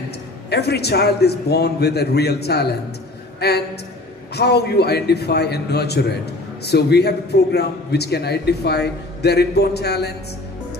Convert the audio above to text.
Every child is born with a real talent, and how you identify and nurture it. So we have a program which can identify their inborn talents.